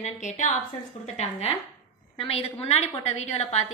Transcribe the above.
என்னன்னு கேட்டு ஆப்ஷன்ஸ் கொடுத்துட்டாங்க. நம்ம இதுக்கு முன்னாடி போட்ட வீடியோவில்.